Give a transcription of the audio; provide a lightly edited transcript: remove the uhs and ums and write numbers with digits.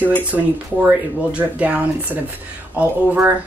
To it, so when you pour it, it will drip down instead of all over.